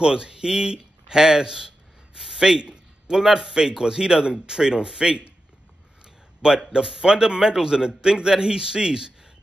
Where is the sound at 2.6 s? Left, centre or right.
Right.